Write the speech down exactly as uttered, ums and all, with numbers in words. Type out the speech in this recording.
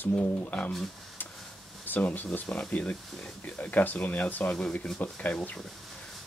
Small, um, similar to this one up here, the gusset on the other side where we can put the cable through.